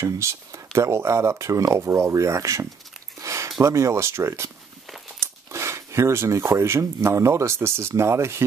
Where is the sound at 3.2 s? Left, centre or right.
Right.